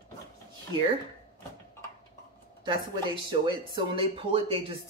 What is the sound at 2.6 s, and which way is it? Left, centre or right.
Speech, centre.